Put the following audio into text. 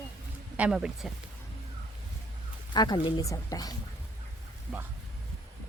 മേമ പിടിച്ച ആ കല്ലിൽ ചവിട്ടെ.